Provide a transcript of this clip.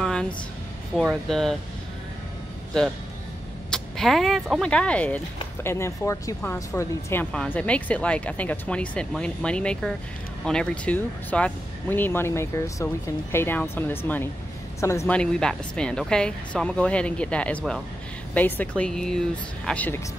For the pads, oh my God. And then 4 coupons for the tampons. It makes it like, I think, a 20-cent money maker on every 2. So we need money makers so we can pay down some of this money. Some of this money we about to spend, okay? So I'm gonna go ahead and get that as well. Basically, I should